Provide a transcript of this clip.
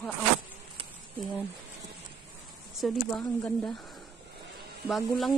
Oh. Ayan. So, di ba? Ang ganda. Bago lang.